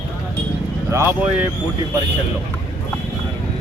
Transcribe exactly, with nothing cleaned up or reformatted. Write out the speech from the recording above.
రాబోయే పోటీ పరీక్షల్లో.